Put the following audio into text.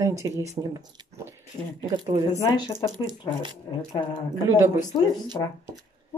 Интереснее готовится. Ты знаешь, это быстро. Это блюдо быстро. Быстро.